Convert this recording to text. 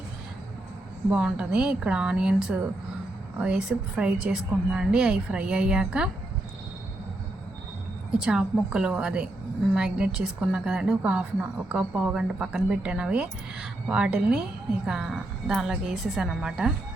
బాగుంటుంది. ఇక్కడ ఆనియన్స్ వేసి ఫ్రై చేసుకుంటున్నాను అండి. అవి ఫ్రై అయ్యాక ఈ చేప ముక్కలు అదే మ్యాగ్నేట్ చేసుకున్నా కదండి, ఒక హాఫ్ అన్ ఒక పావు గంట పక్కన పెట్టాను అవి. వాటిల్ని ఇక దానిలోకి వేసేసాను అనమాట.